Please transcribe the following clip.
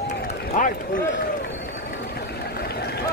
Ai,